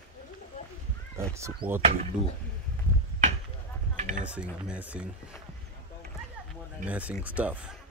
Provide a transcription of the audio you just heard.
That's what we do. Amazing, amazing, amazing stuff.